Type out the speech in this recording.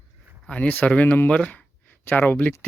आणि survey number 4/3.